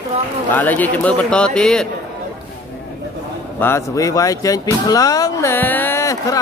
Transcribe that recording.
បាទឥឡូវយើងจะមើលបន្តទៀតបាទសវីវាយចេញពីខ្លាំងណែ។